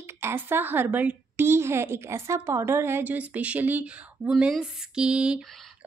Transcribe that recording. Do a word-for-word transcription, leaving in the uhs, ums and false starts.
एक ऐसा herbal tea है, एक ऐसा पाउडर है जो स्पेशली वुमेंस की।